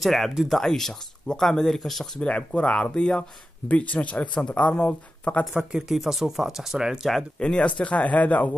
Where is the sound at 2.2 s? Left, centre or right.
Left.